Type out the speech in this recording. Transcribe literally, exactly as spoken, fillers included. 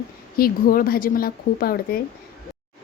ही घोळ भाजी मला खूप आवडते.